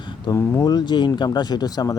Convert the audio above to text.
তো মূল যে ইনকামটা সেটা হচ্ছে আমাদের।